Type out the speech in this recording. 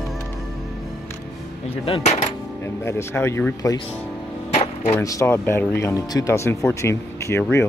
And you're done. And that is how you replace or install a battery on the 2014 Kia Rio.